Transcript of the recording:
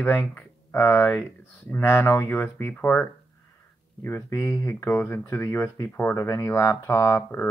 Beelink Nano USB port. USB, it goes into the USB port of any laptop or